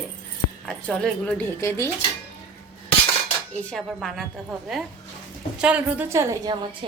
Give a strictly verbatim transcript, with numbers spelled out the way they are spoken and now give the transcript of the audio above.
আর চলো এগুলো ঢেকে দিই, এসে আবার বানাতে হবে। চল রুদু চল, এই যে আমার ছেলে।